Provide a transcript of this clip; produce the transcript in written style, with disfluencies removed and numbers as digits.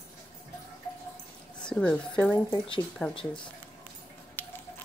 Sulu filling her cheek pouches.